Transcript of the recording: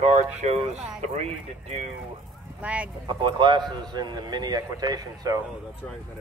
Card shows 3 to do a couple of classes in the mini equitation. So. Oh, that's right.